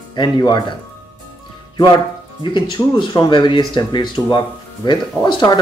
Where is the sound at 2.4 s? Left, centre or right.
Centre.